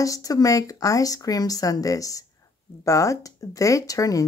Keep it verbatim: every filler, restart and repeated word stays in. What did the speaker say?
To make ice cream sundaes, but they turn.